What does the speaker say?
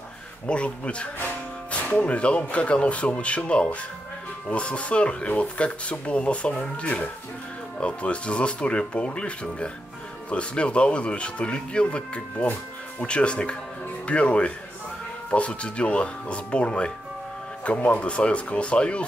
Может быть, вспомнить о том, как оно все начиналось в СССР, и вот как это все было на самом деле. То есть из истории пауэрлифтинга. То есть Лев Давыдович — это легенда, как бы он участник первой, по сути дела, сборной команды Советского Союза.